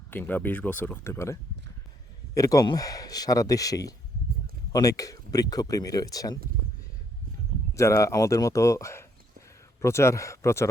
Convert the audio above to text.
কিংবা 20 বছর হতে পারে। এরকম সারা দেশেই অনেক বৃক্ষপ্রেমী রয়েছেন, যারা আমাদের মতো প্রচার।